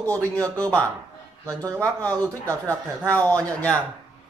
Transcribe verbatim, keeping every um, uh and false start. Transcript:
Touring cơ bản dành cho những bác ưa thích đạp xe đạp thể thao nhẹ nhàng.